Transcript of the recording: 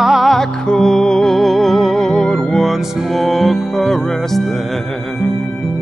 I could once more caress them.